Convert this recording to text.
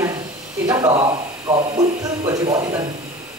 Thì trong đó có bức thư của chị Võ Thị Tần.